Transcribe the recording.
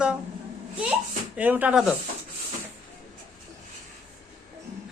দাও, এরকম টাটা দাও।